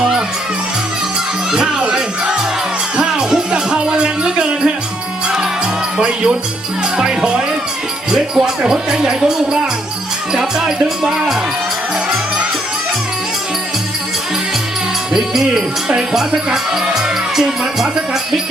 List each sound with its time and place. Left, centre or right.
1.8 s music: centre
6.0 s speech: centre
8.4 s music: right
8.9 s speech: centre
15.1 s music: centre
17.3 s speech: centre